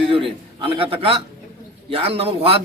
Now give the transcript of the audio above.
ಇದೀವಿ ರೀ. ಅನ್ಕತಕ ಯಾನ್ ನಮಗೆ.